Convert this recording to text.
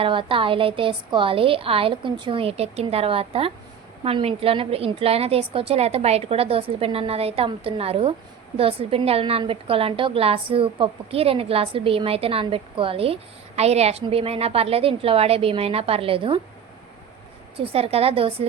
తర్వాత ఆయిల్ అయితే వేసుకోవాలి. ఆయిల్ కొంచెం హీటెక్కిన తర్వాత మనం ఇంట్లో అయినా తీసుకోవచ్చు, లేకపోతే బయట కూడా దోసల పిండి అన్నది అయితే అమ్ముతున్నారు. దోసల పిండి ఎలా నానబెట్టుకోవాలంటే ఒక గ్లాసు పప్పుకి 2 గ్లాసులు బియ్యం అయితే నానబెట్టుకోవాలి. అవి రేషన్ బియ్యం అయినా పర్లేదు, ఇంట్లో వాడే బియ్యం అయినా పర్లేదు. చూసారు కదా, దోశలు.